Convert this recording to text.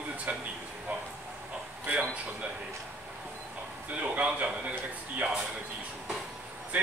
是衬底的情况，啊，非常纯的黑，啊，这是我刚刚讲的那个 XDR 的那个技术。这。